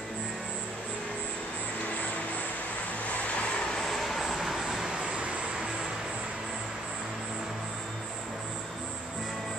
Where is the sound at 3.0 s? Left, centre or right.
Left.